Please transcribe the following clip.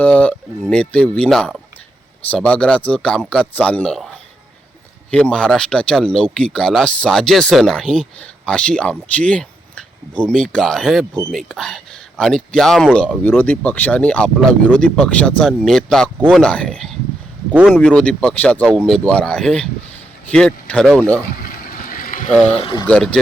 नेते विना सभागृहाचं कामकाज चालणं हे महाराष्ट्राच्या लौकिकाला साजेसं नाही, अशी आमची भूमिका आहे. आणि त्यामुळं विरोधी पक्षाने आपला विरोधी पक्षाचा नेता कोण आहे, कोण विरोधी पक्षाचा उमेदवार आहे हे ठरवणं गरजेचं.